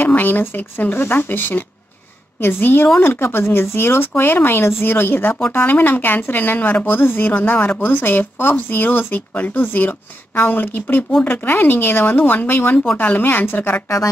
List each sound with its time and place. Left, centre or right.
0.0 s speech: left
7.0 s speech: left